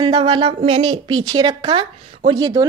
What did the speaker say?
वाला मैंने पीछे रखा और ये दोनों।